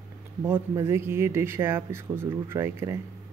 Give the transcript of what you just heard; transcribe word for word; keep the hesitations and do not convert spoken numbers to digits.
बहुत मज़े की ये डिश है, आप इसको ज़रूर ट्राई करें।